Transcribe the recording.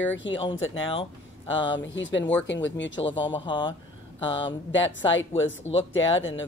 He owns it now. He's been working with Mutual of Omaha. That site was looked at and